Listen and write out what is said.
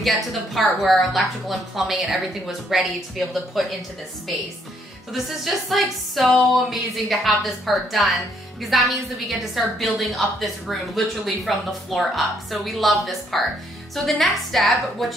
Get to the part where our electrical and plumbing and everything was ready to be able to put into this space. So this is just like so amazing to have this part done, because that means that we get to start building up this room literally from the floor up. So we love this part. So the next step, what